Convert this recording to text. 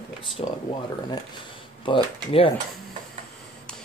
It still had water in it. But yeah.